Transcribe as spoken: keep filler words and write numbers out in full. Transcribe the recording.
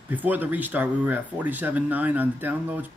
Before the restart, we were at forty-seven nine on the downloads.